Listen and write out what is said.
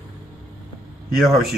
Hier habe ich die